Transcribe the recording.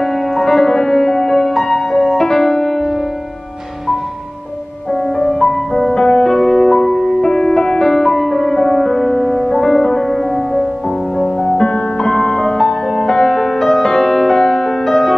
(no speech)